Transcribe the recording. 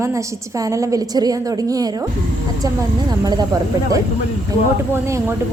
നശിച്ച് ഫാനെല്ലാം വലിച്ചെറിയാൻ തുടങ്ങിയേരോ അച്ഛൻ വന്ന് നമ്മളിതാ പുറപ്പെട്ട് എങ്ങോട്ട് പോകുന്നത് എങ്ങോട്ട്.